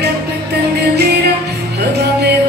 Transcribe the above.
पतंग मेरा हवा में।